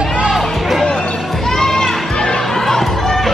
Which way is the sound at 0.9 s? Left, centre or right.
Centre.